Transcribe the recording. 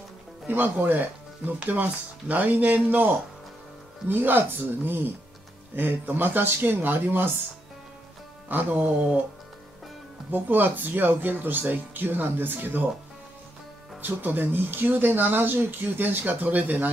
今これ載ってます。来年の2月に、また試験があります。僕は次は受けるとしたら1級なんですけど、ちょっとね、2級で79点しか取れてない。